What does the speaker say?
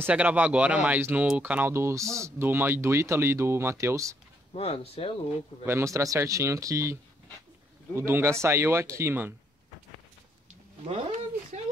Comecei a gravar agora, mas no canal do Ítalo e do Matheus. Mano, você é louco, velho. Vai mostrar certinho que o Dunga saiu aqui, mano. Mano, você é